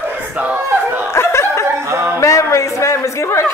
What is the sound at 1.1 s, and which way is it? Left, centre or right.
Snicker, left.